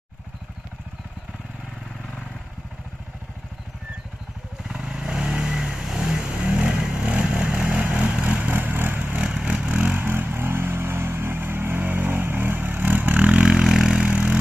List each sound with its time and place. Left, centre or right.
4.8 s vehicle: centre
8.5 s vehicle: right
9.2 s vehicle: centre
10.0 s vehicle: right
13.7 s vehicle: centre
13.9 s vehicle: right